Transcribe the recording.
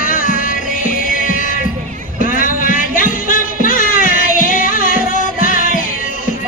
ಆವ ಜಂಬಮ್ಮ ಏರುದಾಳೆ.